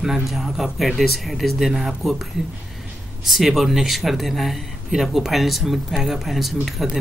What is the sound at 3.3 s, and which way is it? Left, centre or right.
Speech, centre.